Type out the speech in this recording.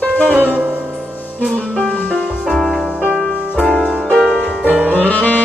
(no speech)